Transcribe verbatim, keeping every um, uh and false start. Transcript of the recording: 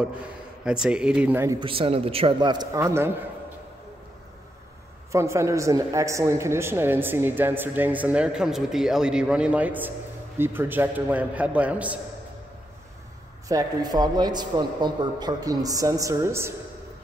I'd say eighty to ninety percent of the tread left on them. Front fender's in excellent condition. I didn't see any dents or dings in there. Comes with the L E D running lights, the projector lamp headlamps, factory fog lights, front bumper parking sensors.